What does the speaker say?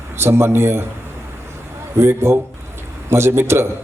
सन्माननीय विवेक भाऊ, माझे मित्र.